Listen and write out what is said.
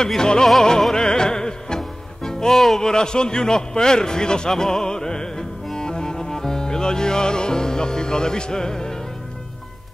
Mis dolores, obras son de unos pérfidos amores que dañaron la fibra de mi ser.